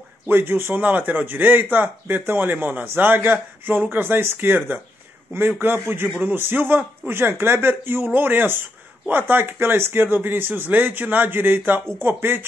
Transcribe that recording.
O Edilson na lateral direita, Betão Alemão na zaga, João Lucas na esquerda. O meio-campo de Bruno Silva, o Jean Kleber e o Lourenço. O ataque pela esquerda, o Vinícius Leite, na direita o Copete.